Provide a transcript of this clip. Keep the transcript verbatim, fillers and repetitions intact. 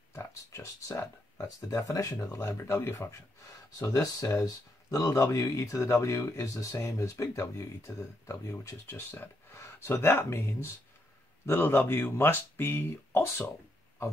That's just said. That's the definition of the Lambert W function. So this says little w e to the w is the same as big W e to the w, which is just said. So that means little w must be also of